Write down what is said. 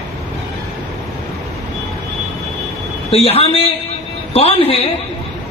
तो यहां में कौन है?